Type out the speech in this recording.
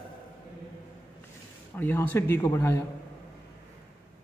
और यहाँ से डी को बढ़ाया।